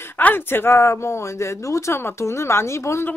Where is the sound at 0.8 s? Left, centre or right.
Left.